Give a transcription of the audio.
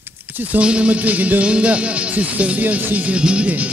ချစ်ဆုံးနဲ့မတွေ့ခင်တုန်းကချစ်ဆုံးတယောက်ရှိခဲ့ဘူးတဲ့။